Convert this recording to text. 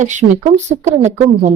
லட்சுமிக்கும் சுக்கிரனுக்கும் உகந்த.